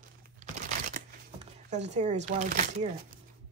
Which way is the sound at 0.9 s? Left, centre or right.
Right.